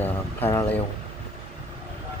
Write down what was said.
Parallel.